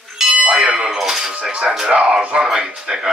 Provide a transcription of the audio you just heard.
Hayırlı uğurlu olsun. 80 lira Arzu Hanım'a gitti tekrar.